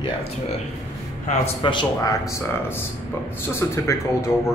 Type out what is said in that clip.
Yeah, to have special access, but it's just a typical Dover.